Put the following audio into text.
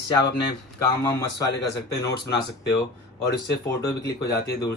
इससे आप अपने काम वाम मस्त वाले कर सकते हो, नोट्स बना सकते हो और इससे फोटो भी क्लिक हो जाती है दूर।